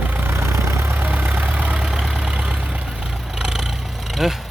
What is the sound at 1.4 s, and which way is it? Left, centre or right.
Vehicle, right.